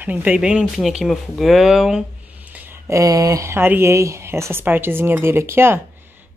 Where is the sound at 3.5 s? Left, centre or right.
Right.